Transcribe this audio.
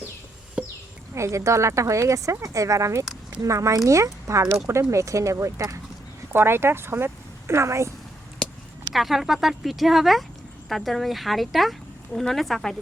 এই যে দলাটা হয়ে গেছে, এবার আমি নামাই নিয়ে ভালো করে মেখে নেব। এটা কড়াইটা সমেত নামাই। কাঁঠাল পাতার পিঠে হবে, তার জন্য আমি হাঁড়িটা উনুনে চাপাই দিচ্ছি।